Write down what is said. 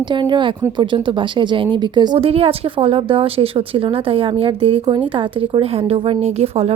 ইন্টার্নরাও এখন পর্যন্ত বাসায় যায়নি, because ওদেরই আজকে ফলো আপ দেওয়া শেষ হচ্ছিল না, তাই আমি আর দেরি করিনি, তাড়াতাড়ি করে হ্যান্ড ওভার নিয়ে গিয়ে ফলো।